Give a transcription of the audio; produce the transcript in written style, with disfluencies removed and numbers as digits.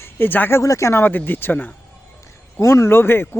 এই জায়গাগুলো কেন আমাদের দিচ্ছ না? কোন লোভে?